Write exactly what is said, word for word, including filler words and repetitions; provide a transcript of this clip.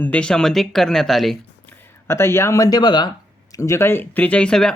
देशामध्ये करण्यात आले. आता यामध्ये बघा, जे काही त्रेचाळीसाव्या.